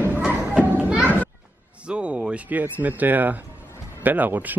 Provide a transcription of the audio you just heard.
So, ich gehe jetzt mit der Bella rutschen.